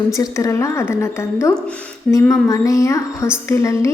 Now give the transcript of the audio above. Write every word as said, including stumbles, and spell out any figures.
ತುಂಬಿಸಿರ್ತೀರಲ್ಲ, ಅದನ್ನು ತಂದು ನಿಮ್ಮ ಮನೆಯ ಹೊಸ್ತಿಲಲ್ಲಿ.